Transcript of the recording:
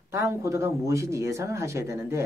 다음 코드가 무엇인지 예상을 하셔야 되는데.